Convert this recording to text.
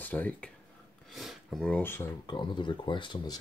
Steak. And we're also got another request on the